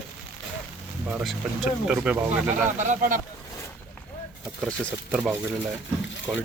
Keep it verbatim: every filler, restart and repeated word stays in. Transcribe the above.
बाराशे पंच्याहत्तर रुपये भाव गेलेला आहे. अकराशे सत्तर भाव गेलेला आहे. क्वालिटी.